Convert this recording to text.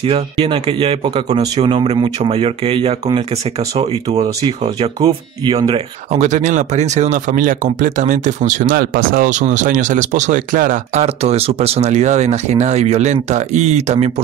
Y en aquella época conoció a un hombre mucho mayor que ella con el que se casó y tuvo dos hijos, Jakub y Ondrej. Aunque tenían la apariencia de una familia completamente funcional, pasados unos años el esposo de Clara, harto de su personalidad enajenada y violenta y también por